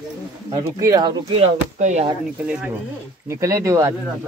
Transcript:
हाँ, रुकी रहो, रुकी रहो, रुक के यार, निकले दो, निकले दो आदमी।